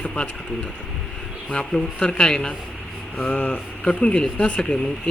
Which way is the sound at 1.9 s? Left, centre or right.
Centre.